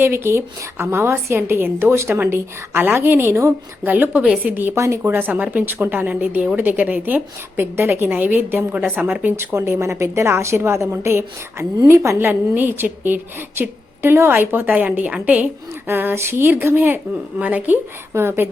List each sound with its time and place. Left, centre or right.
0.0 s a woman's voice: right
3.8 s a woman's voice: right
4.7 s a woman's voice: right
9.3 s a woman's voice: right; by 15.4 s centre
15.9 s a woman's voice: right
18.1 s a woman's voice: right